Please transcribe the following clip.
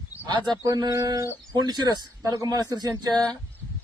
आज आपण फोंडशिरस, तालुका माळशिरस यांच्या.